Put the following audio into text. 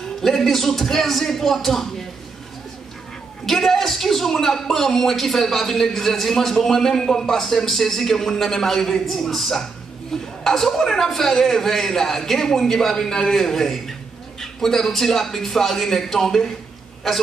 Legliz ou trè enpòtan. Gen de eskiz yon moun ap ban mwen ki fè l pa vin legliz lè dimanch, bon mwen menm kòm pastè m sezi ke moun nan menm arive di m sa. Èske w konnen n ap fè revèy la, gen moun ki pa vin nan revèy poutèt yon ti lapli k farinen k tonbe?